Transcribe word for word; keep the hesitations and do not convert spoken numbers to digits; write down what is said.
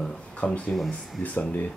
Come sing on this Sunday.